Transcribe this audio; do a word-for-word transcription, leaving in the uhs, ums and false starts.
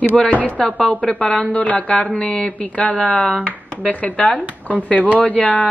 Y por aquí está Pau preparando la carne picada vegetal con cebolla,